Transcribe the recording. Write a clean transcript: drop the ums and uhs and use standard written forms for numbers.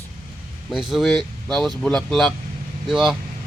May suwi, tapos bulaklak, di ba?